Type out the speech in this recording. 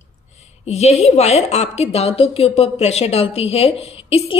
यही वायर आपके दांतों के ऊपर प्रेशर डालती है, इसलिए।